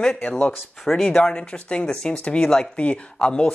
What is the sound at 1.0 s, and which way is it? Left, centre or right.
Speech, centre.